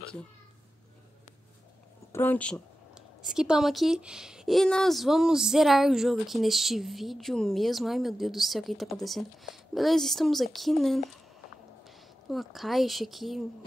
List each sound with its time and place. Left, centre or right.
2.1 s speech: centre
12.3 s speech: centre